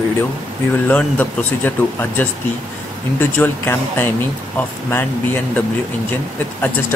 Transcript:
Video, we will learn the procedure to adjust the individual cam timing of MAN B&W engine with adjustable.